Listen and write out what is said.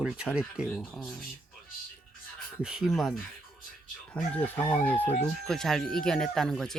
잘했대요. 그 심한 탄저 상황에서도 그걸 잘 이겨냈다는 거지.